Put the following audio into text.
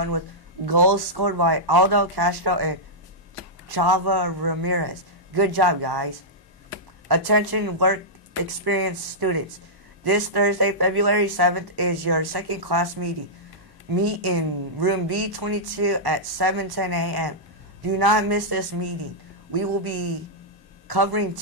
With goals scored by Aldo Castro and Chava Ramirez. Good job, guys. Attention work experience students. This Thursday, February 7th, is your second class meeting. Meet in room B22 at 7:10 a.m. Do not miss this meeting. We will be covering